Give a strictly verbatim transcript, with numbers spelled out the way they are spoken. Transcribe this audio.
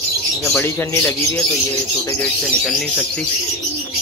ठीक है, बड़ी छन्नी लगी हुई है तो ये छोटे गेट से निकल नहीं सकती।